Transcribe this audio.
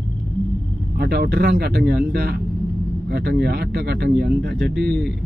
Ada orderan, kadang ya enggak, kadang ya ada, kadang ya enggak. Jadi